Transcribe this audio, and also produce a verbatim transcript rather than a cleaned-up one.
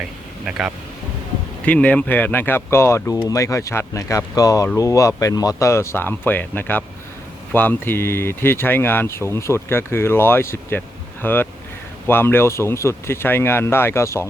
นะครับ ที่ nameplate นะครับก็ดูไม่ค่อยชัดนะครับ ก็รู้ว่าเป็นมอเตอร์ สาม เฟสนะครับ ความถี่ที่ใช้งานสูงสุดก็คือ ร้อยสิบเจ็ด เฮิรตซ์ความเร็วสูงสุดที่ใช้งานได้ก็